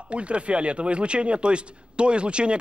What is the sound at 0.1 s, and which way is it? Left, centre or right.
Speech, right.